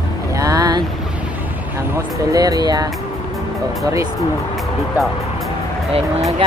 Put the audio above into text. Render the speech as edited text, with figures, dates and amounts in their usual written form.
Ayan, ang hosteleria o turismo dito. Okay mga guys.